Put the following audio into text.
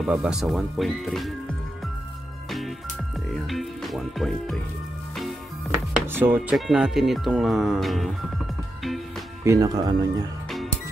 Baba sa 1.3. Ayan, 1.3. So check natin itong pinaka ano niya.